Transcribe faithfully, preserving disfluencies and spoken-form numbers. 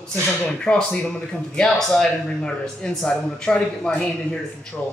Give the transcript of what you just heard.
Since I'm going cross sleeve, I'm gonna come to the outside and bring my wrist inside. I'm gonna try to get my hand in here to control.